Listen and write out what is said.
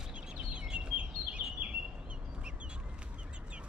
(no speech)